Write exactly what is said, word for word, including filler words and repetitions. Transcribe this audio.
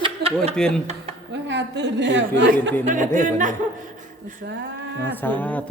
โอ้ยตื่น ว่าหาตื่น ตื่นตื่นตื่นตื่นมาเด้อบัดนี้ สา สา